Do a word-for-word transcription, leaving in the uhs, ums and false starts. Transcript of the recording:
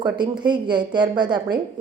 Cutting થઈ જાય ત્યારબાદ આપણે.